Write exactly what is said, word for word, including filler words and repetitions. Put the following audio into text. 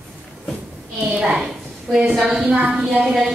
Eh, vale, pues la última actividad que realizamos.